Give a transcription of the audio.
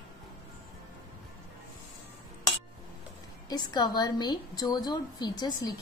इस कवर में जो जो फीचर्स लिखे।